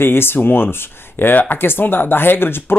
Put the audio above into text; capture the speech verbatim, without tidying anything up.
Ter esse ônus. É, a questão da, da regra de